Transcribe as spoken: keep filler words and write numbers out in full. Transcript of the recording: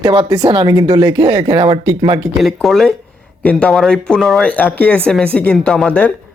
দেখতে পাচ্ছেন, আমি কিন্তু লিখে এখানে আবার টিক মার্কে ক্লিক করলে কিন্তু আমার ওই পুনরায় একই S M SE কিন্তু আমাদের।